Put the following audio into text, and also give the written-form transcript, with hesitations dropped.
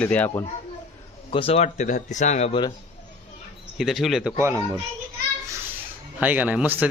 ते आपण कसं वाटतंय ते हत्ती सांगा बरं. इथं ठेवले तर कॉलमवर आहे का नाही मस्त.